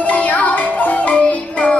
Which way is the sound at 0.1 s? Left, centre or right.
Left.